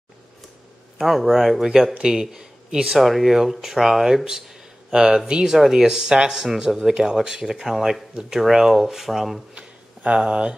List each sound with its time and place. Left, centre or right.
0.9 s speech: centre
3.0 s speech: centre
9.6 s a sound: right